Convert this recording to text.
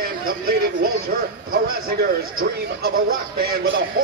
Completed Walter Parazinger's Dream of a Rock Band with a